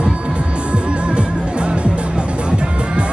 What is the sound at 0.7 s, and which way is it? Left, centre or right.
Music, right.